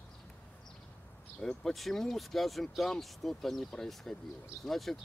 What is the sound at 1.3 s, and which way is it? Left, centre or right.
Speech, centre.